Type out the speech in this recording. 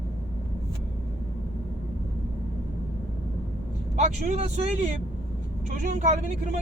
Bak şunu da söyleyeyim. Çocuğun kalbini kırmak